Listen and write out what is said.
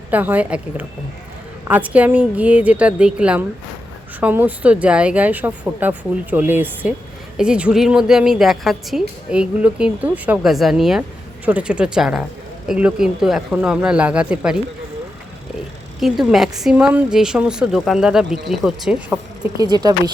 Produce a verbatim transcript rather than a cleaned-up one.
একটা হয় এক এক রকম। আজকে আমি গিয়ে যেটা দেখলাম, সমস্ত জায়গায় সব ফোটা ফুল চলে এসছে। এই যে ঝুড়ির মধ্যে আমি দেখাচ্ছি, এইগুলো কিন্তু সব গাজানিয়ার ছোট ছোট চারা, এগুলো কিন্তু এখনও আমরা লাগাতে পারি। কিন্তু ম্যাক্সিমাম যে সমস্ত দোকানদাররা বিক্রি করছে, সব থেকে যেটা বেশি।